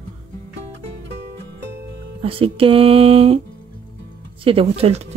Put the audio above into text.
Así que si te gustó el tutorial,